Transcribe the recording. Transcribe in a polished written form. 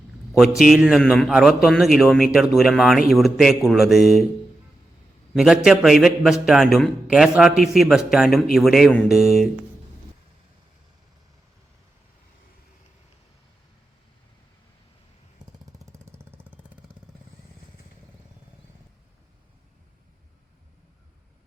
കൊച്ചിയിൽ നിന്നും 61 കിലോമീറ്റർ ദൂരമാണ് ഇവിടത്തേക്കുള്ളത്. മികച്ച പ്രൈവറ്റ് ബസ് സ്റ്റാൻഡും KSRTC bus സ്റ്റാൻഡും ഇവിടെയുണ്ട്.